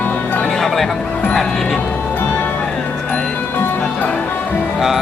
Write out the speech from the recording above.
อันนี้ทำอะไรครับหน้าที่ ใช้หน้าจอ